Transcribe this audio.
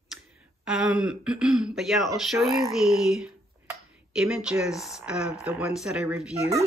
But yeah, I'll show you the images of the ones that I reviewed.